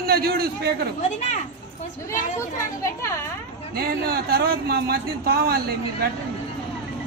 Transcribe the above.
చూడు స్పీకరు. నేను తర్వాత మా మధ్య తోమాలి, మీరు పెట్టండి.